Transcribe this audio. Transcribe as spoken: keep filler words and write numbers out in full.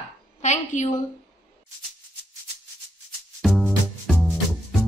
Thank you.